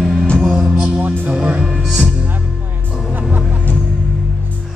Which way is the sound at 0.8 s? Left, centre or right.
Right.